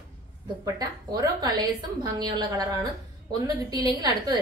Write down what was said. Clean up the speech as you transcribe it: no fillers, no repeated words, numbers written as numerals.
ദുപ്പട്ട ഓരോ കളേഴ്സും ഭംഗിയുള്ള കളറാണ്. ഒന്ന് കിട്ടിയില്ലെങ്കിൽ അടുത്തത്.